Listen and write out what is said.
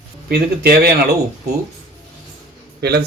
இப்போ இதுக்கு தேவையான அளவு உப்பு. இப்போ எல்லாத்தையும்.